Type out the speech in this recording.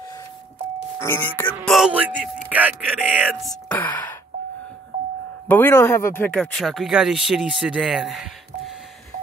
I mean, you can pull it if you got good hands. But we don't have a pickup truck. We got a shitty sedan.